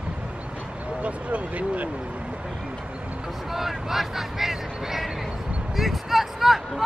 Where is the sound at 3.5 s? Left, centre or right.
Centre.